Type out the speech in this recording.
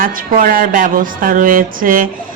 পড়ার ব্যবস্থা রয়েছে।